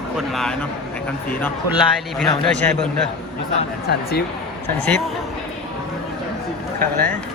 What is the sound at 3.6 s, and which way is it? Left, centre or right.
Speech, left.